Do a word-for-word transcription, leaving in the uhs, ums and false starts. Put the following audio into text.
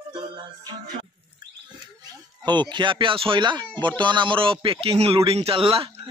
ହଉ, ଖିଆପିଆ ସଇଲା, ବର୍ତ୍ତମାନ ଆମର ପ୍ୟାକିଂ ଲୋଡ଼ିଂ ଚାଲିଲା।